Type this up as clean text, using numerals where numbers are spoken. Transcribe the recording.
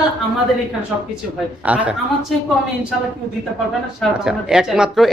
আমাদের এখানে সবকিছু হয়। আর আমার চেয়ে কমে ইনশাআল্লাহ কেউ দিতে পারবে না সারা বাংলাদেশ। একমাত্র।